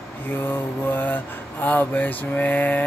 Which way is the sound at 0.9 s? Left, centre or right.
Left.